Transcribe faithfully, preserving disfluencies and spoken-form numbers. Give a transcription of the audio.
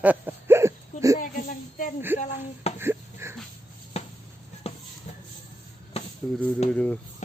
คุณแม่กำลังเต้นกำลัง ดูดูดูดู